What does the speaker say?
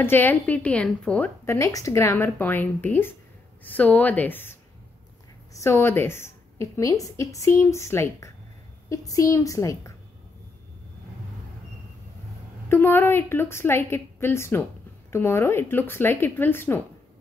For JLPT N4, the next grammar point is so desu. So desu. It means it seems like. It seems like. Tomorrow it looks like it will snow. Tomorrow it looks like it will snow.